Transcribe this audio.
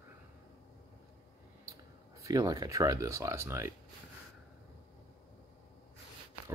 I feel like I tried this last night.